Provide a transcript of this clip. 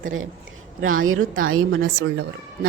ರಾಯರು ತಾಯಿ ಮನಸ್ಸುಳ್ಳವರು.